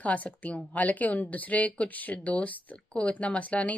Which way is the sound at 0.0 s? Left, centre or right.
Left.